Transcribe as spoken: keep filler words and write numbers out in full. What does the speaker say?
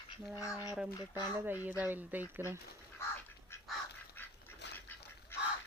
നമ്മളെ റംബുട്ടാന്റെ തൈ ഇതാ വലുതായിക്കണ്.